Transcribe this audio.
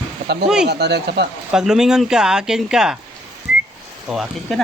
Uy! Patabok ka tadag sapa. Pag lumingon ka, akin ka. Oh, akin ka na.